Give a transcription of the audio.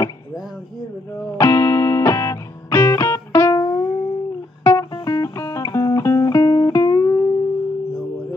Around here at all. No one.